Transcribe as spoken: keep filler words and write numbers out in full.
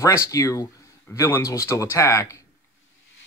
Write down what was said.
Rescue, villains will still attack.